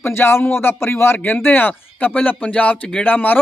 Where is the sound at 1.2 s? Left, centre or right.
Left.